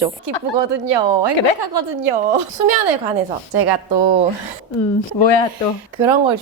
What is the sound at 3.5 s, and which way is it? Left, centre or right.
Speech, right.